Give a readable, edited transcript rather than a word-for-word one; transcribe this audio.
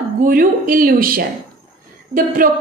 Guru illusion. The